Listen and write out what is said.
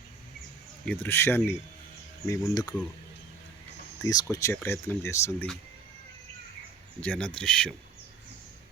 ఈ దృశ్యాన్ని మీ ముందుకు తీసుకొచ్చే ప్రయత్నం చేస్తుంది జనదృశ్యం.